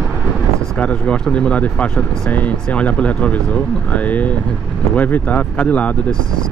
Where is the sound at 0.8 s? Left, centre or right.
Centre.